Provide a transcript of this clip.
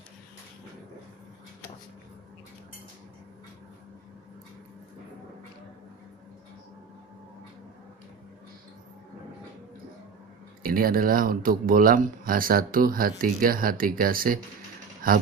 Ini adalah untuk bolam H1, H3, H3C, H.